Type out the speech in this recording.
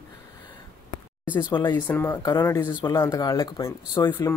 Disease వల్ల ఈ cinema corona disease వల్ల అంతగా ఆడలేకపోయింది. సో ఈ ఫిల్మ్.